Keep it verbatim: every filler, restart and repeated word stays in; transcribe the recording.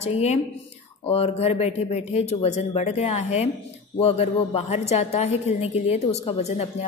चाहिए और घर बैठे बैठे जो वज़न बढ़ गया है वो अगर वो बाहर जाता है खेलने के लिए तो उसका वज़न अपने।